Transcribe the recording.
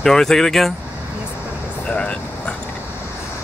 You want me to take it again? Yes, please. Alright.